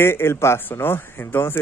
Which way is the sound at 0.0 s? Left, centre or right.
Left.